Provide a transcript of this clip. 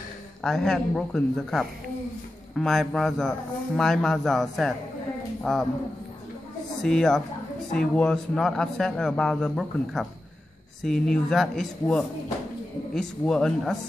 I had broken the cup. My mother said she was not upset about the broken cup. She knew that it was an